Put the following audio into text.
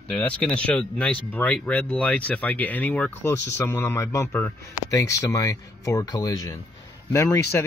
There, that's going to show nice bright red lights if I get anywhere close to someone on my bumper, thanks to my forward collision. Memory setting.